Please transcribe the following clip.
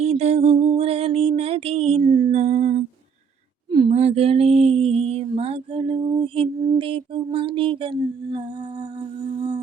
ಊರಲಿ ನದಿಯಿಲ್ಲ, ಮಗಳೇ ಮಗಳು ಎಂದಿಗೂ ಮನೆಗಲ್ಲ.